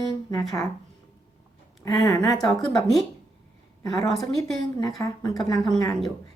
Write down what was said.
งนะคะ หน้าจอขึ้นแบบนี้ นะคะ รอสักนิดนึงนะคะ มันกำลังทำงานอยู่